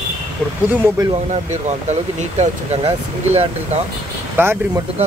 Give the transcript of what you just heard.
ஒரு புது மொபைல் வாங்கினா எப்படி இருக்கும், அந்த அளவுக்கு நீட்டாக வச்சுருக்காங்க. சிங்கிள் ஹேண்டில் தான், பேட்ரி மட்டும்தான்.